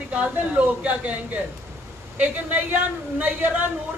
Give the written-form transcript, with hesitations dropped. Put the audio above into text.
निकाल दे, लोग क्या कहेंगे। एक नैयरा नूर।